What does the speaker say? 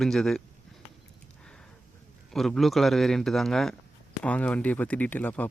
முடிஞ்சது. ஒரு blue colour variant தாங்க. வாங்க, வண்டியை பற்றி டீட்டெயிலாக பார்ப்போம்.